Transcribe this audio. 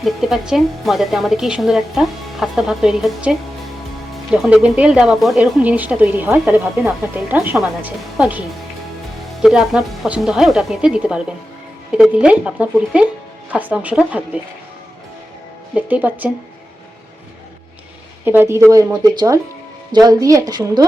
দেখতে পাচ্ছেন ময়দাতে আমাদের কি সুন্দর একটা খাস্তা ভাব তৈরি হচ্ছে। যখন দেখবেন তেল দেওয়ার পর এরকম জিনিসটা তৈরি হয়, তাহলে ভাববেন আপনার তেলটা সমান আছে, বা ঘি, যেটা আপনার পছন্দ হয় ওটা আপনি এতে দিতে পারবেন। এটা দিলে আপনার পুরিতে খাস্তা অংশটা থাকবে। দেখতেই পাচ্ছেন। এবার দিয়ে দেবো এর মধ্যে জল। জল দিয়ে একটা সুন্দর